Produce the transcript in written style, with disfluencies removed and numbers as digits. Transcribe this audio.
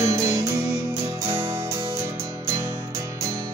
Me.